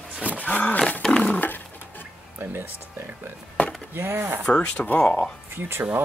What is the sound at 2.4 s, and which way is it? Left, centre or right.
Speech, right.